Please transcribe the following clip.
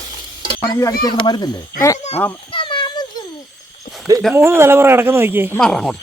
ഈ അടിച്ചേക്കുന്ന മരുന്നില്ലേ? ആ. മൂന്ന് തലമുറ കിടക്കുന്ന നോക്കിയേ. മാറാ അങ്ങോട്ട്.